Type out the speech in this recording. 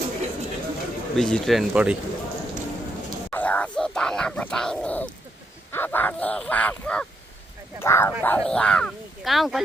બીજી ટ્રેન પડી. કામ.